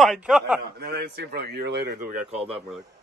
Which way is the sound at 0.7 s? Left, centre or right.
Right.